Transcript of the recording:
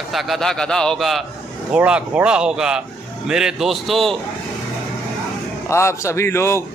सकता। गधा गधा होगा, घोड़ा घोड़ा होगा। मेरे दोस्तों, आप सभी लोग।